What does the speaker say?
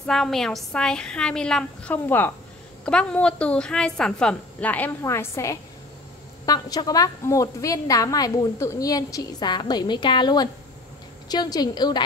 Dao mèo size 25 không vỏ. Các bác mua từ hai sản phẩm là em Hoài sẽ tặng cho các bác một viên đá mài bùn tự nhiên trị giá 70k luôn. Chương trình ưu đãi.